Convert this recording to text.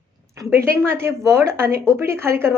બિલ્ડિંગમાંથી ward અને OPD ખાલી કરવા.